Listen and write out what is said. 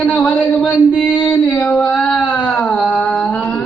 ಹೊರಗೆ ಬಂದೀನಿಯವ್ವ.